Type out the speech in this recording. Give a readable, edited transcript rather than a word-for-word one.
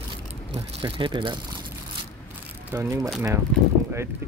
Chắc hết rồi đó. Cho những bạn nào không ấy.